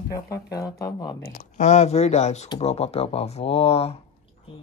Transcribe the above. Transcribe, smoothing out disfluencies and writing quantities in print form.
Comprar o papel lá pra vó, bem. Ah, verdade. Preciso comprar o papel pra avó.